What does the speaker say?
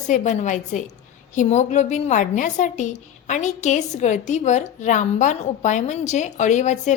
कसे बनवायचे? हिमोग्लोबिन वाढण्यासाठी आणि केस गळतीवर रामबाण उपाय म्हणजे अळीवाचे.